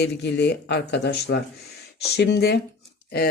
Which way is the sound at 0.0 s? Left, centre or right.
Left.